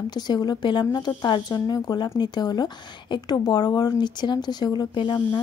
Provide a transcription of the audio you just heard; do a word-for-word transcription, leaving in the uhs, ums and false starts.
তো সেগুলো পেলাম না, তো তার জন্য গোলাপ নিতে হলো। একটু বড় বড় নিচ্ছিলাম, তো সেগুলো পেলাম না।